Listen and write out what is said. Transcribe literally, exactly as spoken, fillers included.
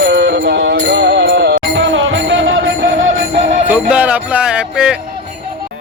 चोपदार आपला ॲपे.